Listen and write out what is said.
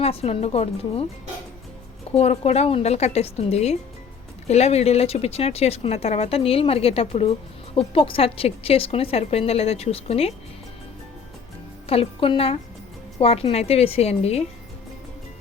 అసలు ఉండకూడదు, కూర కూడా ఉండలు కట్టేస్తుంది. ఇలా వీడియోలో చూపించినట్టు చేసుకున్న తర్వాత నీళ్ళు మరిగేటప్పుడు ఉప్పు ఒకసారి చెక్ చేసుకుని సరిపోయిందా లేదా చూసుకుని కలుపుకున్న వాటర్ని అయితే వేసేయండి.